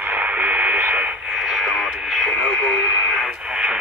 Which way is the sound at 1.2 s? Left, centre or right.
Centre.